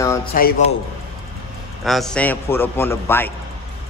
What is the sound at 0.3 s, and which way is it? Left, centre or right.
Speech, left.